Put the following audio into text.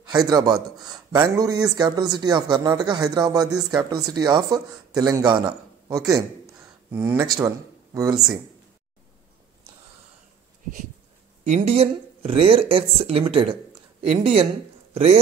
Hyderabad. Bangalore is capital city of Karnataka. Hyderabad is capital city of Telangana. Okay, next one we will see. Indian Rare Earths Limited. Indian Rare